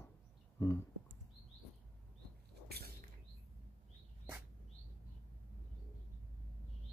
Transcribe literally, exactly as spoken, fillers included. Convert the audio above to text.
음.